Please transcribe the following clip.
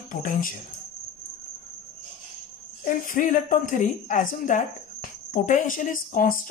Potential. In free electron theory, assume that potential is constant.